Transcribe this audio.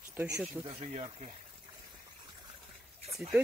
Что еще тут? Даже яркое. Цветочки.